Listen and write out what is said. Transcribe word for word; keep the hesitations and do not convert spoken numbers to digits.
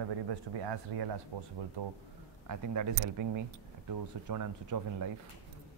Very best to be as real as possible. So I think that is helping me to switch on and switch off in life.